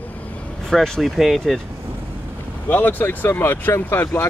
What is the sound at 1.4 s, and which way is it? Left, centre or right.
Speech, centre.